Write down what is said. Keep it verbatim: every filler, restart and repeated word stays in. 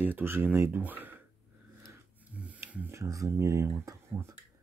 Я тоже ее найду. Сейчас замеряем вот так вот.